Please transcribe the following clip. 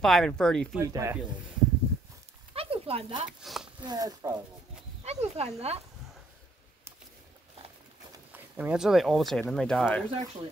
and 30 feet there. Might be a little more. I can climb that. Yeah, it's probably a little more. I can climb that. I mean, that's what they all say, and then they die. There's actually,